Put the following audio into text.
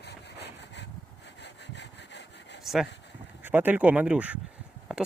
Все. Шпательком, Андрюш. А то.